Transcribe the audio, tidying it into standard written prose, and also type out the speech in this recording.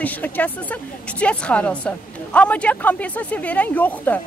İşığı kəsilsin, küçəyə çıxarılsın. Amma gəl kompensasiya verən yoxdur.